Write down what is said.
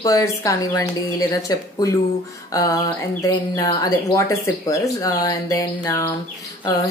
Sippers కానివ్వండి, లేదా చెప్పులు, అండ్ then అదే water sippers, and then.